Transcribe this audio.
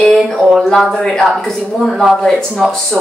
In or lather it up, because it won't lather, it's not soap.